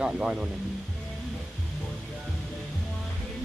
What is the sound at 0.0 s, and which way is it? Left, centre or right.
Speech, centre.